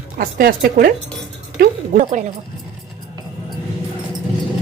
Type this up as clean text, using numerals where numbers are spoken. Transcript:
আস্তে আস্তে করে একটু গুঁড়ো করে নেব।